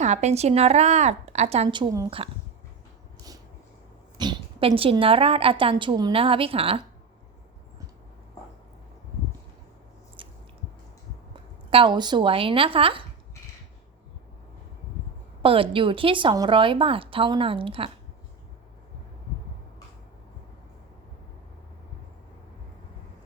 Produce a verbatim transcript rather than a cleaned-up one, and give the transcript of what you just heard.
ขาเป็นชินราชอาจารย์ชุมค่ะ เป็นชินราชอาจารย์ชุมนะคะพี่ขา เก่าสวยนะคะ เปิดอยู่ที่สองร้อยบาทเท่านั้นค่ะ